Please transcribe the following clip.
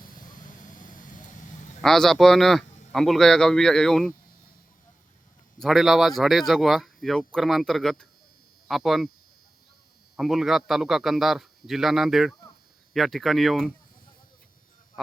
आज आपण अंबुलगा या गावी येऊन झाडे लावा झाडे जगवा या उपक्रमांतर्गत आपण अंबुलगा, तालुका कंधार, जिल्हा नांदेड या ठिकाणी येऊन.